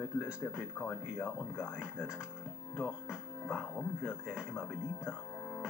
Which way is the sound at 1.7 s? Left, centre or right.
Centre.